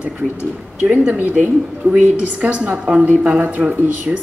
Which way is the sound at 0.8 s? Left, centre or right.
Right.